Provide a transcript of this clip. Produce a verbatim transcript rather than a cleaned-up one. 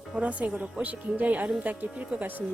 보라색으로 꽃이 굉장히 아름답게 필 것 같습니다.